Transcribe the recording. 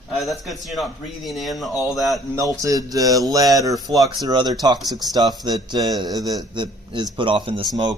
That's good so you're not breathing in all that melted lead or flux or other toxic stuff that is put off in the smoke.